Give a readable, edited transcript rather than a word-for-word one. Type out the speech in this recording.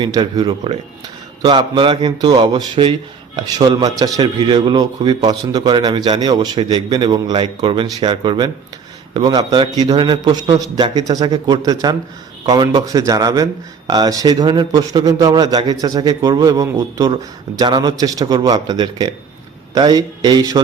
ইন্টারভিউর উপরে। তো আপনারা কিন্তু অবশ্যই শোল মাছ চাষের ভিডিওগুলো খুবই পছন্দ করেন আমি জানি, অবশ্যই দেখবেন এবং লাইক করবেন, শেয়ার করবেন। এবং আপনারা কি ধরনের প্রশ্ন জাকির চাচাকে করতে চান কমেন্ট বক্সে জানাবেন। সেই ধরনের প্রশ্ন কিন্তু আমরা জাকির চাচাকে করব এবং উত্তর জানানোর চেষ্টা করব আপনাদেরকে। তাই এই শোল